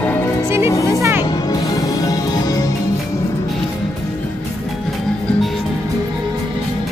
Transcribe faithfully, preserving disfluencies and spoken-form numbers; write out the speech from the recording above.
Sini dulu, say.